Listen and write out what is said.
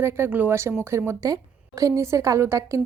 একটা গ্লো আসে মুখের মধ্যে। চোখের নিচের কালো দাগ কিন্তু।